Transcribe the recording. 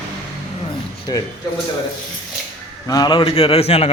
சரி, நான் அளவடிக்க ரகசியம் எல்லாம்.